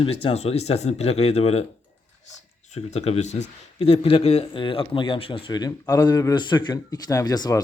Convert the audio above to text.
Bittikten sonra isterseniz plakayı da böyle söküp takabilirsiniz. Bir de plakayı aklıma gelmişken söyleyeyim. Arada bir böyle sökün. İki tane vidası var.